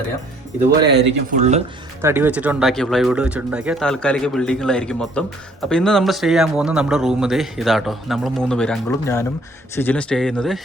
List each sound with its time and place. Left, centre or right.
0.9 s speech: right
2.0 s a man's voice: centre